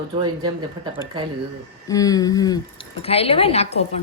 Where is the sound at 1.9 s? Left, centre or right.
Centre.